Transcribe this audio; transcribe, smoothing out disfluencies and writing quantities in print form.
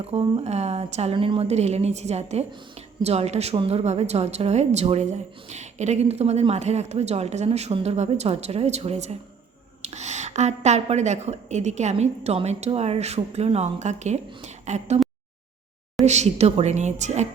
এরকম চালনির মধ্যে ঢেলে নিয়েছি যাতে জলটা সুন্দরভাবে ঝরঝরে হয়ে ঝরে যায়। এটা কিন্তু তোমাদের মাথায় রাখতে হবে, জলটা যেন সুন্দরভাবে ঝরঝরে হয়ে ঝরে যায়। আর তারপরে দেখো এদিকে আমি টমেটো আর শুকনো লঙ্কাকে একদম সিদ্ধ করে নিয়েছি।